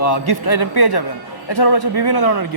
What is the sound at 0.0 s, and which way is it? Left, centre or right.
A man's voice, left.